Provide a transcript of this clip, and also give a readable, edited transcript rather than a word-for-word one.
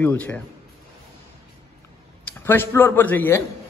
View છે. First floor પર જઈએ.